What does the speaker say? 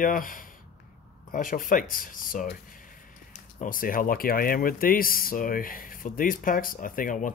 Clash of Fates. So I'll see how lucky I am with these. So for these packs, I think I want